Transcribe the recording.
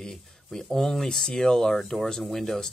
We only seal our doors and windows.